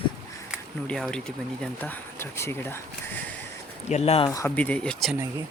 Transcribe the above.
ನೋಡಿ ಯಾವ ರೀತಿ ಬಂದಿದೆ ಅಂತ. ದ್ರಾಕ್ಷಿ ಗಿಡ ಎಲ್ಲ ಹಬ್ಬಿದೆ ಎಷ್ಟು ಚೆನ್ನಾಗಿ.